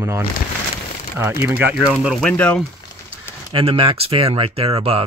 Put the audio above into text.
On. Even got your own little window and the MaxxFan right there above.